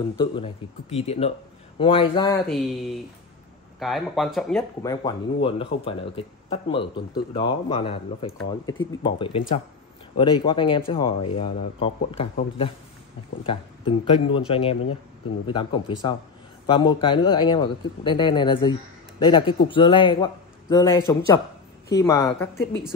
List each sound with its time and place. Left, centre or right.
0.0 s a man's voice: centre
2.4 s speech: centre
5.0 s a man's voice: centre